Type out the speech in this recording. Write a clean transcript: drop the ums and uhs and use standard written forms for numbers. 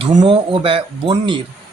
ধূম ও বহ্নির।